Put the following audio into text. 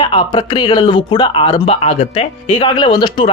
ಆ ಪ್ರಕ್ರಿಯೆಗಳೆಲ್ಲವೂ ಕೂಡ ಆರಂಭ ಆಗತ್ತೆ. ಈಗಾಗಲೇ ಒಂದಷ್ಟು.